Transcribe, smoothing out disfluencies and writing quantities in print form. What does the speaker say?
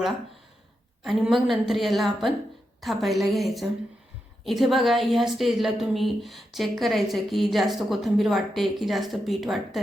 आणि मग नंतर याला आपण थापायला घ्यायचं. इथे बघा, ह्या स्टेजला तुम्ही चेक करायचं की जास्त कोथिंबीर वाटते की जास्त पीठ वाटतं.